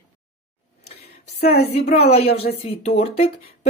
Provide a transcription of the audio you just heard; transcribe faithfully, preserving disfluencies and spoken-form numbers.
Все, зібрала я вже свій тортик.